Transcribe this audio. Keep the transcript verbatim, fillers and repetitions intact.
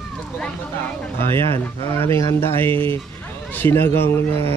Ayan, ang aming handa ay sinagang na.